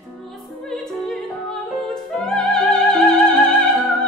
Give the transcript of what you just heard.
Das Mädchen.